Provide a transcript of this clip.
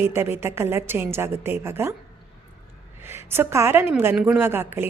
ಬೇಯ್ತಾ ಬೇಯ್ತಾ colour change ಆಗುತ್ತೆ ಇವಾಗ. So ಖಾರ ನಿಮ್ಗೆ ಅನುಗುಣವಾಗಿ ಹಾಕೊಳ್ಳಿ.